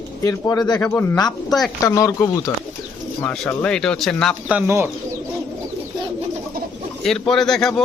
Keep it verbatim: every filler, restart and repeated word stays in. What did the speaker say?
এরপরে দেখাবো নাপ্তা একটা নর কবুতর, মাশাল্লাহ, এটা হচ্ছে নাপ্তা নর। এরপরে দেখাবো।